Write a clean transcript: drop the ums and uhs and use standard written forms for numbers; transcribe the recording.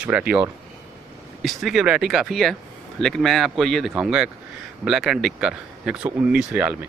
Variety और इस तरीके की वैरायटी काफ़ी है, लेकिन मैं आपको ये दिखाऊंगा एक ब्लैक एंड डिक्कर 119 रियाल में।